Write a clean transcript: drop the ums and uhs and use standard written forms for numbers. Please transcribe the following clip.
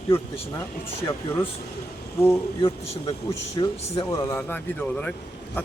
Yurt dışına uçuş yapıyoruz. Bu yurt dışındaki uçuşu size oralardan video olarak.